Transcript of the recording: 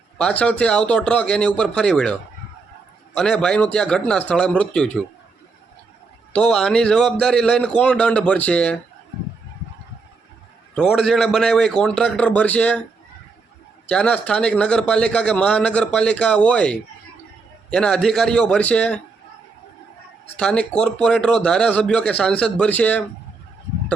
પાછળથી આવતો ટ્રક એની ઉપર ફરી વળ્યો અને ભાઈનું ત્યાં ઘટના સ્થળે મૃત્યુ થયું. તો આની જવાબદારી લઈને કોણ દંડ ભરશે? રોડ જેણે બનાવ્યો એ કોન્ટ્રાક્ટર ભરશે? ત્યાંના સ્થાનિક નગરપાલિકા કે મહાનગરપાલિકા હોય એના અધિકારીઓ ભરશે? સ્થાનિક કોર્પોરેટરો, ધારાસભ્યો કે સાંસદ ભરશે?